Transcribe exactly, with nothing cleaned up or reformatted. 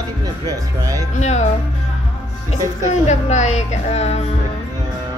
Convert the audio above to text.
Not even a dress, right? No. Is it kind of like um, Uh,